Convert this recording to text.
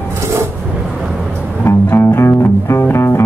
(no speech)